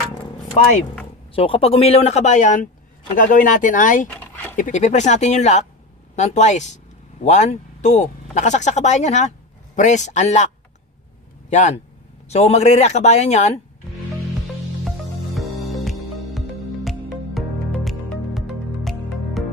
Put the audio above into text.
5. So kapag umilaw na kabayan, ang gagawin natin ay ipipress natin yung lock ng twice. 1, 2. Nakasaksak kabayan yan ha. Press unlock. Yan. So magre-react kabayan yan.